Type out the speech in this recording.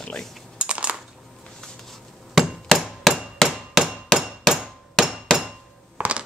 Like.